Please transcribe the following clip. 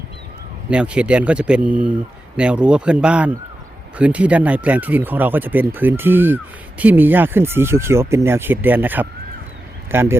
แนวเขตแดนก็จะเป็น แนวรั้วเพื่อนบ้าน พื้นที่ด้านในแปลงที่ดินของเราก็จะเป็นพื้นที่ที่มีหญ้าขึ้นสีเขียวๆเป็นแนวเขตแดนนะครับ การเดิน